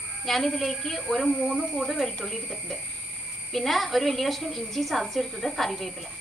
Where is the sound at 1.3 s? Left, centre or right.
Centre.